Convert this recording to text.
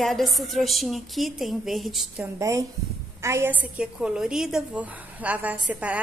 Essa trouxinha aqui tem verde também. Aí essa aqui é colorida, vou lavar separada.